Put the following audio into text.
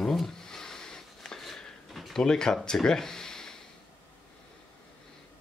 Tolle Katze, gell?